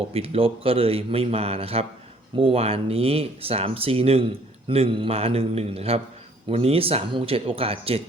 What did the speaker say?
ปิดลบก็เลยไม่มานะครับ เมื่อวานนี้ 3 4 1 1 มา 1 1 นะครับ วันนี้ 3 6 7 โอกาส